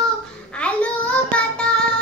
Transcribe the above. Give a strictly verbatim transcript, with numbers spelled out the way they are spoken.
আলো বাতাস।